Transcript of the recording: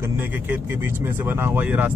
गन्ने के खेत के बीच में से बना हुआ ये रास्ता।